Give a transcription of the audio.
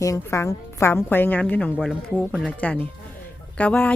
แห่งฟาร์มควายงามอยู่หนองบัวลำภูพุ่นละจ้านี่ ก็ว่า